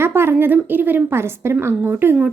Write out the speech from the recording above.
പറഞ്ഞതും ഇരുവരും പരസ്പരം അങ്ങോട്ടും ഇങ്ങോട്ടും.